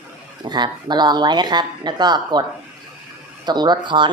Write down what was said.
นะครับ มาลองไว้นะครับ แล้วก็กด ตรงรถค้อน